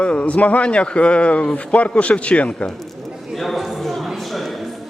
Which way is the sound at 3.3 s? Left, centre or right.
Centre.